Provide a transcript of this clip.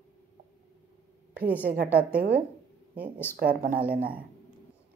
फिर इसे घटाते हुए ये स्क्वायर बना लेना है।